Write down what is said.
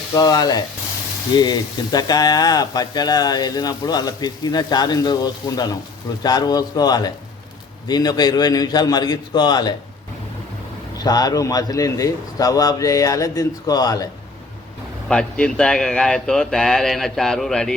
పోసుకోవాలి. ఈ చింతకాయ పచ్చడి వెళ్ళినప్పుడు అలా పిసికిన చారు ఇందులో పోసుకుంటాను. ఇప్పుడు చారు పోసుకోవాలి. దీన్ని ఒక 20 నిమిషాలు మరిగించుకోవాలి. చారు మసిలింది, స్టవ్ ఆఫ్ చేయాలి, దించుకోవాలి. పచ్చింతకాయతో తయారైన చారు రెడీ.